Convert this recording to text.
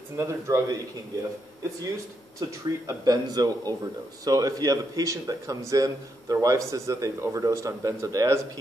It's another drug that you can give. It's used to treat a benzo overdose. So if you have a patient that comes in, their wife says that they've overdosed on benzodiazepines.